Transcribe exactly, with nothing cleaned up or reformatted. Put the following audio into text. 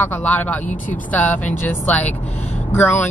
Talk a lot about YouTube stuff and just like growing.